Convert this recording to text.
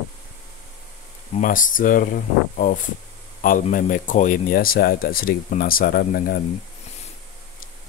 Master of All Meme Coin ya. Saya agak sedikit penasaran dengan.